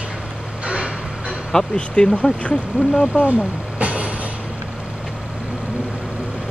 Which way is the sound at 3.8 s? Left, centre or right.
Right.